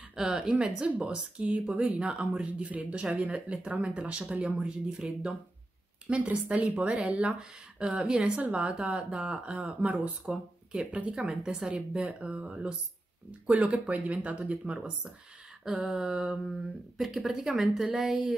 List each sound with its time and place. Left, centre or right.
0.1 s a woman's voice: centre
0.8 s speech: right
1.5 s speech: centre
7.3 s speech: centre
11.1 s speech: centre
14.4 s speech: centre
16.1 s speech: centre
16.9 s speech: centre